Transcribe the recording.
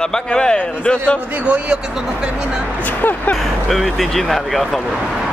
Ma che bello, giusto? Lo dico io che sono femmina. Eu não entendi nada que ela falou.